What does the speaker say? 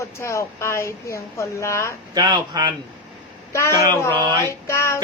ดแชร์ออกไปเพียงคนละ 9,900 900